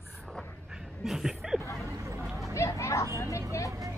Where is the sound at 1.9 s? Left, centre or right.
Right.